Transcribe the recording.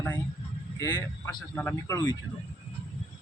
नाही हे प्रशासनाला मी कळवू इच्छितो.